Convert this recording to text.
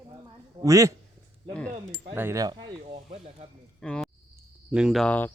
อุ้ย เริ่มนี่ไป ได้แล้ว ไข่ออกเบิดแล้วครับนี่ หนึ่งดอก